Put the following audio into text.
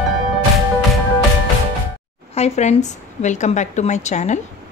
Hi friends, welcome back to my channel.